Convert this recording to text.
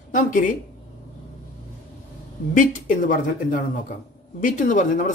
നമുക്കിനി ബിറ്റ് എന്ന് പറഞ്ഞാൽ എന്താണെന്ന് നോക്കാം. ബിറ്റ് എന്ന് പറഞ്ഞാൽ നമ്മുടെ